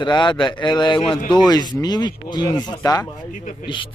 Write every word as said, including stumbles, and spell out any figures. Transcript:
Strada, ela é uma dois mil e quinze, tá?